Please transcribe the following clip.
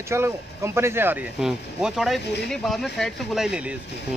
चलो कंपनी से आ रही है, वो चौड़ाई पूरी ली, बाद में साइड से गुलाई ले ली उसकी।